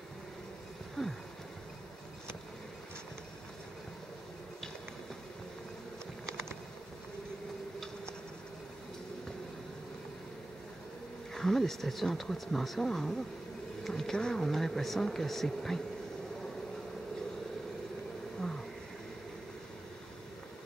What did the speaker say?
Vraiment des statues en trois dimensions en haut. Dans le cœur, on a l'impression que c'est peint. Wow.